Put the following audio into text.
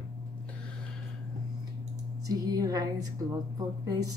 Zie je hier ergens kladblok bij?